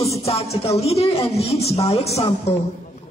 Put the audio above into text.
Is a tactical leader and leads by example.